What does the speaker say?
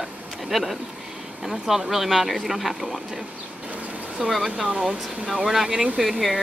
I did it. And that's all that really matters. You don't have to want to. So we're at McDonald's. No, we're not getting food here.